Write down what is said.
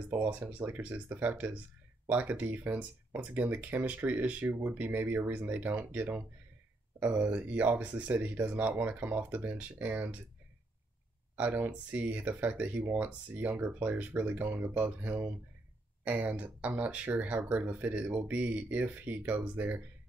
The Los Angeles Lakers is the fact is lack of defense. Once again, the chemistry issue would be maybe a reason they don't get him. He obviously said he does not want to come off the bench, and I don't see the fact that he wants younger players really going above him. And I'm not sure how great of a fit it will be if he goes there.